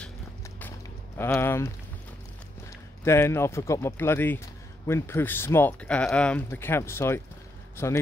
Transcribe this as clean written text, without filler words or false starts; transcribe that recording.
Then I forgot my bloody windproof smock at the campsite, so I need